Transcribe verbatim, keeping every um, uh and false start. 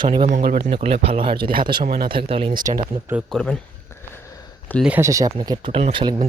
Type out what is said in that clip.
শনি বা মঙ্গলবার দিনে করলে ভালো হয়। আর যদি হাতে সময় না থাকে তাহলে ইনস্ট্যান্ট আপনি প্রয়োগ করবেন। তো লেখা শেষে আপনাকে টোটাল নকশা লিখবেন।